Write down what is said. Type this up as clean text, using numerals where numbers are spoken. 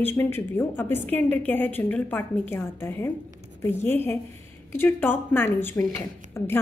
Management review, अब इसके under क्या है, जनरल पार्ट में क्या आता है, तो ये है कि जो टॉप मैनेजमेंट है, अब ध्यान।